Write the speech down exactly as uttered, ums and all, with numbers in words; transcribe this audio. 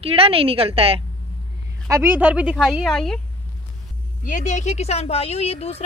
कीड़ा नहीं निकलता है। अभी इधर भी दिखाइए, आइए। ये देखिए किसान भाइयों, ये दूसरा।